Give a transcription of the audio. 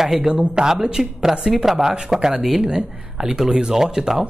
Carregando um tablet pra cima e pra baixo com a cara dele, né? Ali pelo resort e tal.